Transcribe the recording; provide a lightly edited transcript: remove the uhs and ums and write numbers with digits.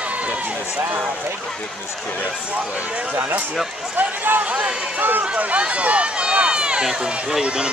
Hitting this kid after the play. Is that on us? Yep. Tackle and play by.